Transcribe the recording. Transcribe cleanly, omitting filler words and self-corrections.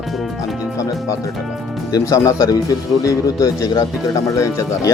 करून अंतिम सामन्यात पात्र ठरला. अंतिम सामना सर्वेश्वर सुरोली विरुद्ध जयक्रांती क्रीडा मंडळ यांच्यात झाला.